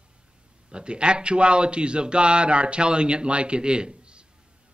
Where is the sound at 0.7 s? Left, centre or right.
Right.